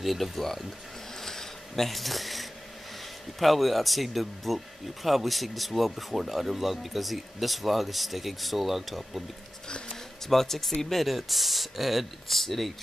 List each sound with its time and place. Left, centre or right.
0.0 s speech: centre
0.4 s speech: centre
1.2 s a sound: centre
3.3 s speech: centre
10.2 s speech: centre
11.0 s speech: centre
12.3 s speech: centre